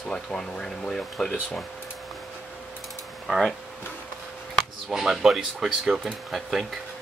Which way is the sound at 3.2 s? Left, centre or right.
Centre.